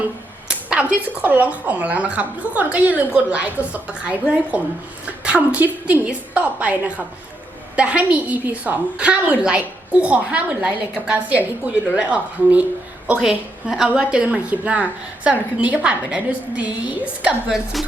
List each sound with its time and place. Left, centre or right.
0.4 s a woman's voice: centre
5.2 s a woman's voice: centre
13.1 s a woman's voice: centre
17.5 s a woman's voice: centre